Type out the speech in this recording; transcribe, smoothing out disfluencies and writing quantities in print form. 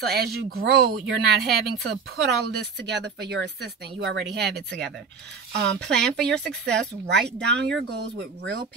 So as you grow, you're not having to put all of this together for your assistant. You already have it together. Plan for your success. Write down your goals with real